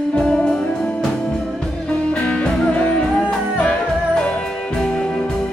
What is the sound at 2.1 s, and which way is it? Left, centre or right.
Music, left.